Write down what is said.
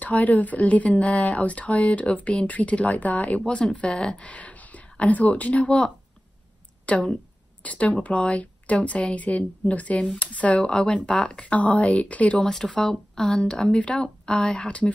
Tired of living there. I was tired of being treated like that. It wasn't fair. And I thought, do you know what? Just don't reply. Don't say anything, nothing. So I went back, I cleared all my stuff out and I moved out. I had to move.